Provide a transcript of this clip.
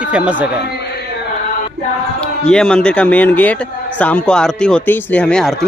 Famous जगह है। ये मंदिर का मेन गेट, शाम को आरती होती है इसलिए हमें आरती।